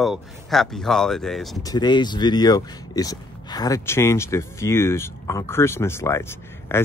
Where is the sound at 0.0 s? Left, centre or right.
Centre.